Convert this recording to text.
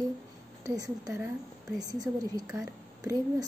Resultará preciso verificar previo.